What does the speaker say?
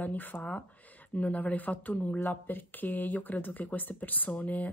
Anni fa non avrei fatto nulla, perché io credo che queste persone